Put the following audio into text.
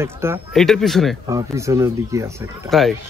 একটা। এইটার পিছনে? হ্যাঁ, পিছনের দিকে আছে একটা। তাই?